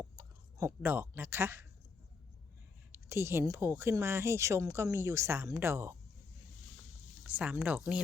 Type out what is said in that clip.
6 ดอกนะคะ ที่เห็นโผล่ขึ้นมาให้ชมก็มีอยู่3ดอก 3 ดอกนี้